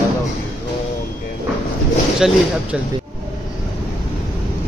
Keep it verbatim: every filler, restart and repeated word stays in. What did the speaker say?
चलिए अब चलते हैं।